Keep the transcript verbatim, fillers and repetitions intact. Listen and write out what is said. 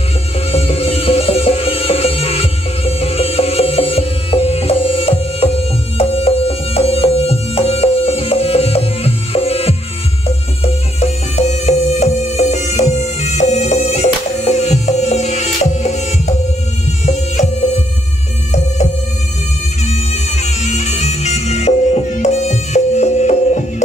(no speech)